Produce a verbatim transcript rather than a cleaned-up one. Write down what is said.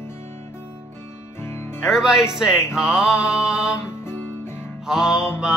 Everybody sing home, home.